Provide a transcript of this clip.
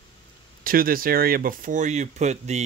to this area before you put the